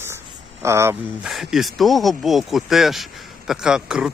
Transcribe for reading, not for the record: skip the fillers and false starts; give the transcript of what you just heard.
І з того боку теж така крута.